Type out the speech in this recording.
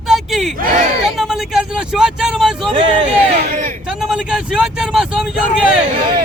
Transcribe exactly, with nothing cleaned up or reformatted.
Ki Channamallikarjuna Shivacharya ಸ್ವಾಮೀಜಿಯವರಿಗೆ, Channamallikarjuna Shivacharya ಸ್ವಾಮೀಜಿಯವರಿಗೆ.